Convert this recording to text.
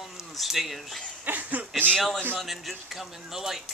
The stairs, in the early morning just come in the light.